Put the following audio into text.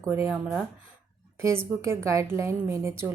করে আমরা ফেসবুকের গাইডলাইন মেনে চলে।